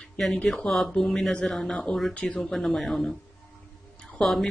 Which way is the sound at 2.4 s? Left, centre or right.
Centre.